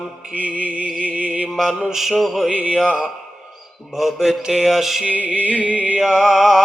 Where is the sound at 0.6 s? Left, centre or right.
Right.